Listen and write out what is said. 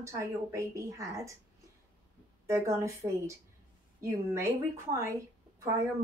Your baby had, they're going to fade. You may require